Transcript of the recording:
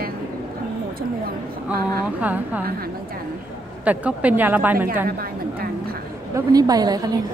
หมูชะมวง อ๋อค่ะค่ะ อาหารเมืองจันทร์ แต่ก็เป็นยาระบายเหมือนกัน ยาระบายเหมือนกันค่ะ แล้ววันนี้ใบอะไรคะเนี่ย?